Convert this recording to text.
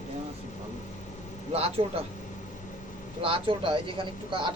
আঁচলটা, চলো আঁচলটা, এই যে এখানে একটু।